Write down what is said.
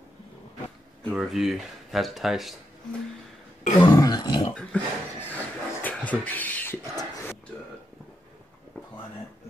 The review, how's it taste? That looks shit. Dirt. Planet.